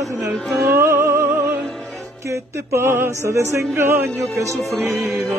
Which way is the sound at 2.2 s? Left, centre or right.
Right.